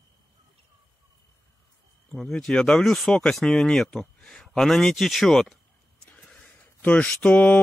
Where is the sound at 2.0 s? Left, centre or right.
Centre.